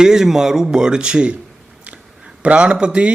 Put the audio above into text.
તે જ મારું બળ છે. પ્રાણપતિ.